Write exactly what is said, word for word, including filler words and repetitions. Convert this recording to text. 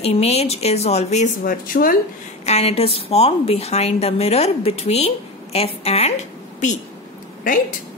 Image is always virtual and it is formed behind the mirror between F and P, right?